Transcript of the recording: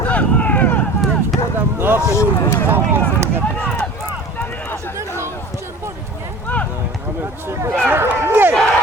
Ja ci podam No kurwa, strzałkę sobie zapiszę. Siódemką w czerwonych, nie? No, mamy trzy, nie!